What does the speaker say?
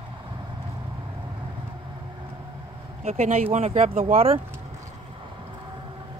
Okay, now you want to grab the water.